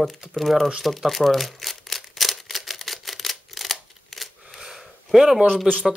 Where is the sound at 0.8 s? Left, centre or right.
Centre.